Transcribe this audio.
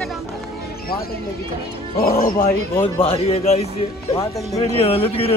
वहाँ तक लेके चलो। ओ भाई बहुत भारी है गाइस ये, वहाँ तक मेरी हालत।